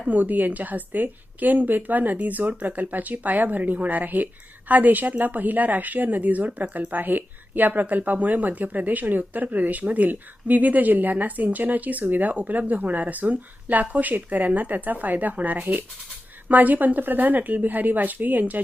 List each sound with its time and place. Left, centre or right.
0.1 s speech: right